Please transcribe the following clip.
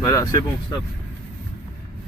Voilà, c'est bon, stop.